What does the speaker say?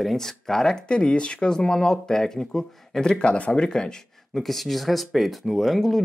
Diferentes características no manual técnico entre cada fabricante, no que se diz respeito no ângulo